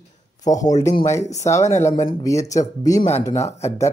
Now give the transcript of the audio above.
for holding my 7-element VHF beam antenna at that